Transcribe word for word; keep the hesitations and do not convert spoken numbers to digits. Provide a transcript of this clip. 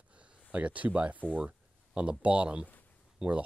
like a two by four on the bottom where the